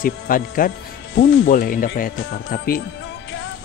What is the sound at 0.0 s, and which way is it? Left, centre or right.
Speech, left.